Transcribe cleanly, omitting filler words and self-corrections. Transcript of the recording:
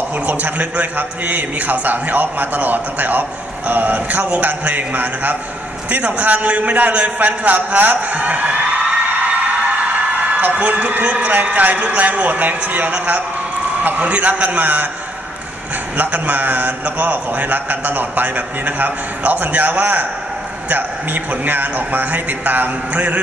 อบคุณคมชัดลึกด้วยครับ ที่มีข่าวสารให้ออฟมาตลอดตั้งแต่ออฟ เข้าวงการเพลงมานะครับ ที่สำคัญลืมไม่ได้เลยแฟนคลับครับ ขอบคุณทุกๆ แรงใจทุกแรงโหวตแรงเชียร์นะครับ ขอบคุณที่รักกันมา รักกันมาแล้วก็ขอให้รักกันตลอดไปแบบนี้นะครับออฟสัญญาว่า จะมีผลงานออกมาให้ติดตามเรื่อยๆ